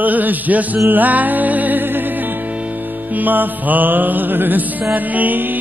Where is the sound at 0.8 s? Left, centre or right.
Right.